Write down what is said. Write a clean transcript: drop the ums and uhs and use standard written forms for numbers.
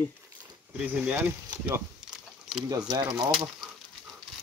3 ml, aqui ó, seringa zero nova.